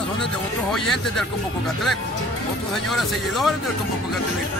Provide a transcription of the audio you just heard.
Razones de otros oyentes del Combo Cuscatleco, otros señores seguidores del Combo Cuscatleco.